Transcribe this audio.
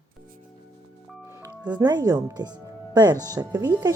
Знайомтесь, перша квіточка.